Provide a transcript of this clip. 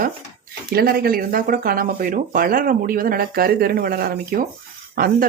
இளநரைகள் இருந்தால் கூட காணாமல் போயிடும். வளர்கிற முடி வந்து நல்லா கரு கருன்னு வளர ஆரம்பிக்கும். அந்த